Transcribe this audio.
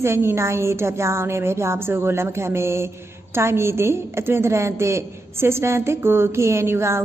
ညှိနှိုင်းရေးဓာတ်ပြောင်းနဲ့မဲပြားပစိုးကိုလက်မခံမေတိုင်းပြည်သစ်အတွင်တရံသစ်စစ်စတန်သစ်ကို KNU က။